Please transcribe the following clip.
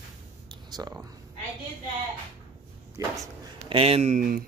So I did that. Yes. And